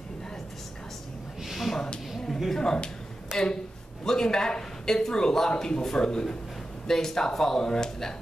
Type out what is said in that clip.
Dude, that is disgusting. Like, come on, man, come on. And looking back, it threw a lot of people for a loop. They stopped following him after that.